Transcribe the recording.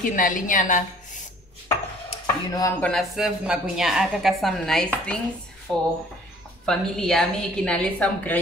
Ke na le nyana, you know, I'm gonna serve magwinya aka ka some nice things for family ya me. Ke na le some.